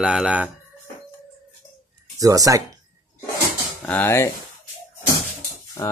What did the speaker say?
rửa sạch. Đấy.